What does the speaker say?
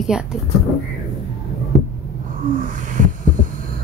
Kaya.